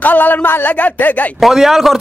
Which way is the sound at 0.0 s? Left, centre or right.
Left.